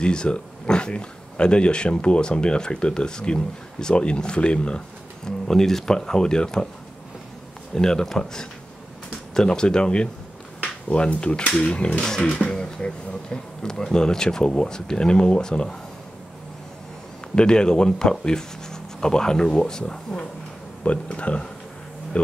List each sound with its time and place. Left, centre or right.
0.0 s speech: centre
7.7 s speech: centre
17.4 s speech: centre